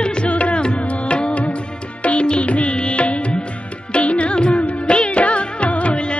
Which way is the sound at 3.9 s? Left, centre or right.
Left.